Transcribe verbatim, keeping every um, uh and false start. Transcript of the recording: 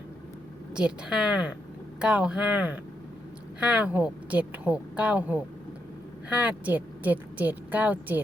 เจ็ดห้า เก้าห้า ห้าหก เจ็ดหก เก้าหก ห้าเจ็ด เจ็ดเจ็ด เก้าเจ็ด